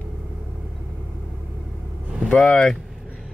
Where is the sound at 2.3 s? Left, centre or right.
Centre.